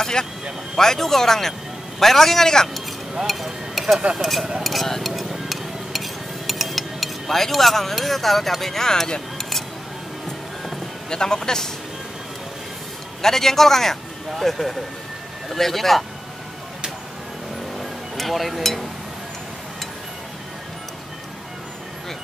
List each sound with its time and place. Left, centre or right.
0.0 s a man's voice: centre
3.3 s speech: centre
5.5 s dishes: centre
11.1 s a man's voice: centre
13.2 s a man's voice: centre
17.7 s music: centre